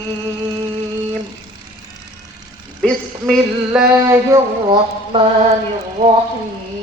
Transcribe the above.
বিসমিল্লাহির রহমানির রহিম।